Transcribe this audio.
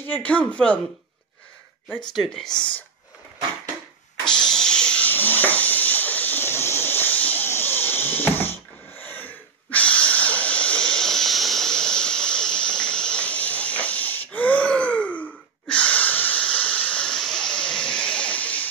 You come from? Let's do this.